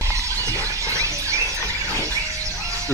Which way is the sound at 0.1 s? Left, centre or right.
Right.